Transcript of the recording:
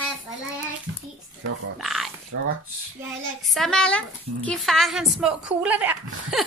Briller, jeg har ikke spist. Det var godt. Nej. Det var godt. Jeg har heller ikke Så Malle, giv far hans små kugler der.